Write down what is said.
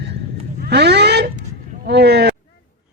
Han? Oh.